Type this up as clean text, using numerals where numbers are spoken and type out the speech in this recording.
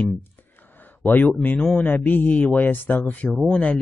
ويؤمنون به ويستغفرون.